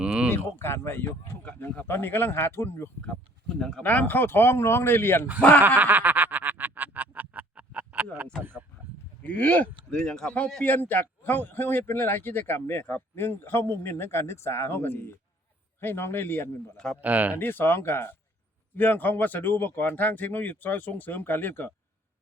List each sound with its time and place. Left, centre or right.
0.0 s a sound: centre
0.3 s speech: left
3.6 s speech: centre
3.8 s speech: left
5.4 s speech: centre
5.6 s a sound: right
9.2 s speech: left
9.9 s speech: centre
10.6 s speech: left
16.7 s speech: centre
17.0 s speech: right
17.4 s speech: left